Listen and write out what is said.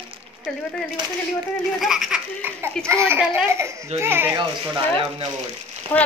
जल्दी बता, जल्दी बता, जल्दी बता, जल्दी बता, किसको वोट डालना है? जो जीतेगा उसको डाले हमने वोट। और।